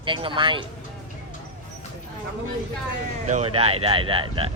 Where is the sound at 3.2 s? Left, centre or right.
Right.